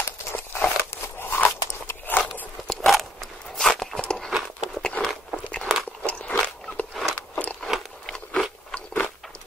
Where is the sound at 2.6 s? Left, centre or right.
Centre.